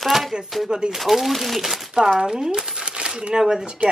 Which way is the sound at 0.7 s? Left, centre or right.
Right.